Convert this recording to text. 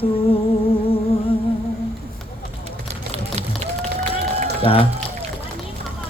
ตัว จ้า